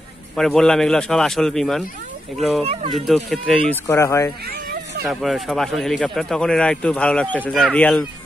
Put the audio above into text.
পরে বললাম এগুলো সব আসল বিমান, এগুলো যুদ্ধক্ষেত্রে ইউজ করা হয়, তারপরে সব আসল হেলিকপ্টার। তখন এরা একটু ভালো লাগতেছে যে রিয়াল।